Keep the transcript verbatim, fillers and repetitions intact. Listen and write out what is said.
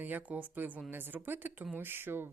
Ніякого впливу не зробити, тому що.